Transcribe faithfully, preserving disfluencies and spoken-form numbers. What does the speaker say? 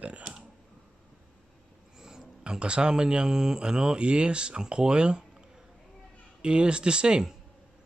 Ang kasama niyang ano is, ang coil is the same.